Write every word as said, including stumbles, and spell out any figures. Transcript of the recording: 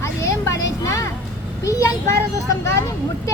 అది ఏం పడేసినా పియ్యని పార చూస్తాం కానీ ముట్టే.